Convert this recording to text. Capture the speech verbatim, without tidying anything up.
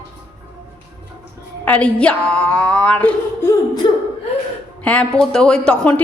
আরে ইয়ার, হ্যাঁ, ওই তখন।